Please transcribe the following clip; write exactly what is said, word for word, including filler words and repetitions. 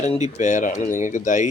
Guarantee പെയറാണ്. നിങ്ങൾക്ക്.